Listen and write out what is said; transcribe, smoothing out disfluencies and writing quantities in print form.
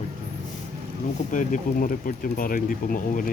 Alam ko pwede po ma-report yun para hindi po makuha na.